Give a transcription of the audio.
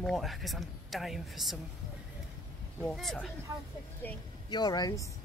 Water, because I'm dying for some water. £13.50. Euros.